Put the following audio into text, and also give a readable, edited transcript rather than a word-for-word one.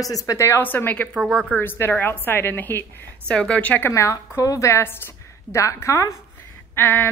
But they also make it for workers that are outside in the heat. So go check them out, coolvest.com.